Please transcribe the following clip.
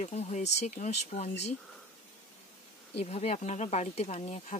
এরকম হয়েছে, কেমন স্পঞ্জি। এভাবে আপনারা বাড়িতে বানিয়ে খাবেন।